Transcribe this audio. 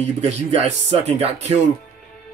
You because you guys suck and got killed.